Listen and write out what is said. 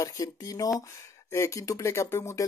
Argentino, quíntuple campeón mundial.